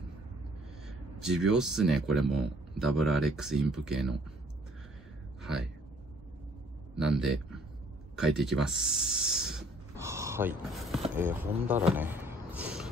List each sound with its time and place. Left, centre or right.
0.8 s speech: centre
5.4 s speech: centre
7.0 s speech: centre